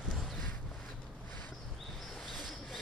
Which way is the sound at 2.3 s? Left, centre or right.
Centre.